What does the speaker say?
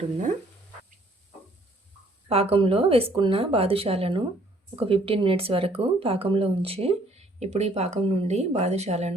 పాకంలో వేసుకున్న బాదుషాలను ఒక 15 మినిట్స్ వరకు పాకంలో ఉంచి ఇప్పుడు ఈ పాకం నుండి బాదుషాలను.